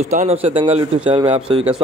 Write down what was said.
हिंदुस्तान सबसे दंगल YouTube channel में आप सभी का।